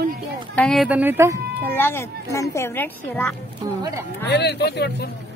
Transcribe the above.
ಹೆಂಗೈತೆ ಅನ್ವಿತಾ? ನನ್ನ ಫೇವ್ರೇಟ್ ಶಿರಾ.